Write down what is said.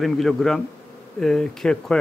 Kilogram kek.